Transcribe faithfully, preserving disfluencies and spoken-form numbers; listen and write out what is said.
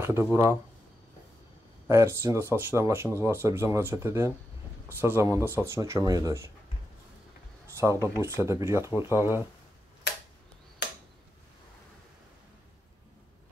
Bura. Əgər sizin də satışda əmlakınız varsa bizə müraciət edin. Qısa zamanda satışına kömək edək. Sağda bu hissədə bir yataq otağı.